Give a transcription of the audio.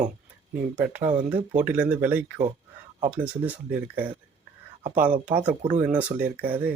நீ பெட்ரா வந்து போட்டியிலேருந்து விலகிக்கோ அப்படின்னு சொல்லியிருக்காரு. அப்போ அதை பார்த்த குரு என்ன சொல்லியிருக்காரு?